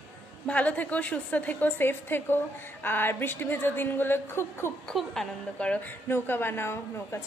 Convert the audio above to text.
ভালো থেকো, সুস্থ থেকো, সেফ থেকো, আর বৃষ্টি ভেজা দিনগুলো খুব খুব খুব আনন্দ করো, নৌকা বানাও, নৌকা।